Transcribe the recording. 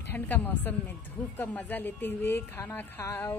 ठंड का मौसम में धूप का मज़ा लेते हुए खाना खाओ।